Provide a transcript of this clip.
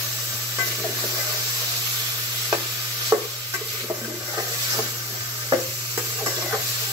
(no speech)